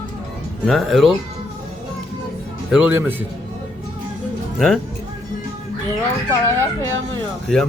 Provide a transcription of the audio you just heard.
Ne Erol? Erol yemesin. Ne? Erol paraya kıyamıyor. Kıyam.